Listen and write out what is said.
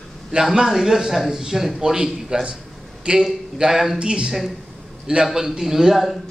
Las más diversas decisiones políticas que garanticen la continuidad.